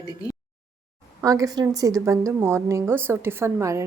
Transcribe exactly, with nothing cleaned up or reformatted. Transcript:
ಇದ್ದೀನಿ. ಹಾಗೆ ಫ್ರೆಂಡ್ಸ್, ಇದು ಬಂದು morning. So tiffin ಮಾಡೋಣ.